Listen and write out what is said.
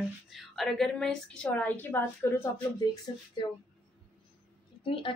और अगर मैं इसकी चौड़ाई की बात करूँ तो आप लोग देख सकते हो कितनी।